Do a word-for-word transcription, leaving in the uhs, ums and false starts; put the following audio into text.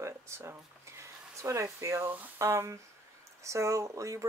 it. So that's what I feel. Um, so Libra.